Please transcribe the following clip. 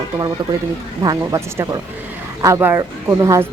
তোমার মতো করে তুমি ভাঙো বা চেষ্টা করো। আবার কোনো।